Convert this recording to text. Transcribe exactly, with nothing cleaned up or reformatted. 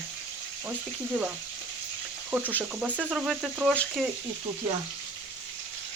Ось такі діла. Хочу ще ковбаси зробити трошки, і тут я.